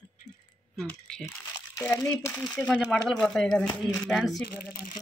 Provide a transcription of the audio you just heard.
Okay. ఇవన్నీ ఇప్పుడు చూస్తే కొంచెం మడతలు పోతాయి కదండి, ఈ ఫ్యాన్సీ కదా కొంచెం.